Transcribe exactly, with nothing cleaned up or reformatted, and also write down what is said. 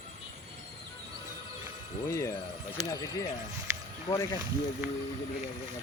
ওই পয়সা না কেটে। গড়ে।